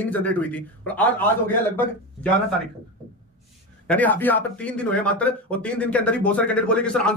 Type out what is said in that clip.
Generate हुई थी और आज हो गया लगभग 11 तारीख, यानी अभी यहाँ पर 3 दिन हुए मात्र, और 3 दिन के अंदर ही बहुत सारे कैंडिडेट बोले कि सर।